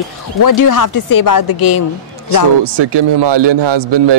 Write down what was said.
What do you have to say about the game, Rahul? So Sikkim Himalayan has been very